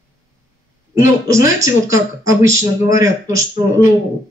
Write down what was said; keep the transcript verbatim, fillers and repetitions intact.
Ну, знаете, вот как обычно говорят, то, что, ну,